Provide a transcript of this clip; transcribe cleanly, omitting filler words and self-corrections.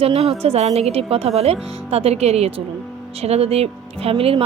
জন্য হচ্ছে যারা নেগেটিভ কথা বলে তাদেরকে এড়িয়ে চলুন। সেটা যদি ফ্যামিলির।